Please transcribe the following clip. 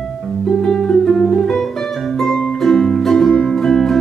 (no speech)